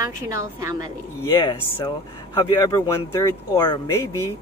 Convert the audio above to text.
Functional family. Yes, so have you ever wondered, or maybe